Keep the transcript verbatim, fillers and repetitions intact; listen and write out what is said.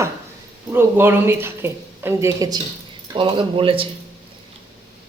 পুরো গরমই থাকে, আমি দেখেছি, ও আমাকে বলেছে।